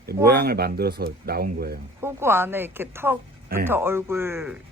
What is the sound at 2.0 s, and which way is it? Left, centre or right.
A woman's voice, centre.